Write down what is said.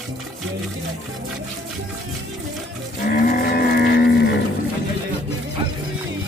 (no speech)